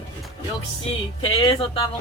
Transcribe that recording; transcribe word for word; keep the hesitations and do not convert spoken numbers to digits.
역시 배에서 따먹.